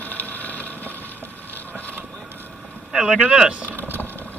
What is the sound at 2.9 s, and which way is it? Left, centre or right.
Speech, centre.